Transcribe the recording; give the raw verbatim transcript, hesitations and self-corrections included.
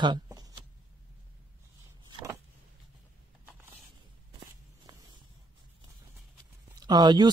看。啊，U。